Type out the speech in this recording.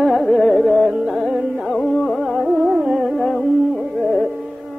(no speech)